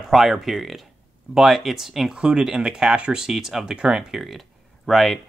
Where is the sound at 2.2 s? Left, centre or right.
Centre.